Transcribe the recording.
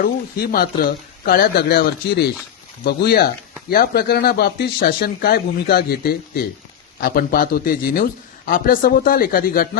ही मात्र काळ्या दगडावरची रेष. बघूया या प्रकरणाबाबतीत शासन काय भूमिका घेते ते. आपण पाहत होते जी न्यूज. आपल्या सभोवताल एखादी घटना.